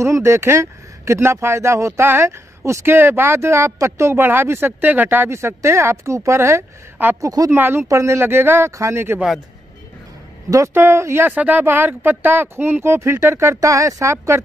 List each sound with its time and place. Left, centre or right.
0.0 s a woman's voice: right
2.8 s speech: right
5.3 s speech: right
7.2 s speech: right
7.5 s speech: right
7.9 s speech: right
8.3 s speech: right
8.7 s speech: right
10.7 s speech: right
11.0 s speech: right
11.2 s speech: right
14.1 s speech: right